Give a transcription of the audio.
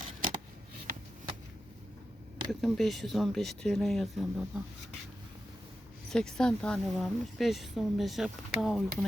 Bakın 515 TL yazıyor burada. 80 tane varmış. 515'e daha uygun.